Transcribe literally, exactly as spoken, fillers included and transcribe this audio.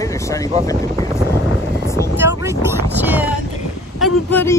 Shining off at the beautiful Delray Beach, and everybody.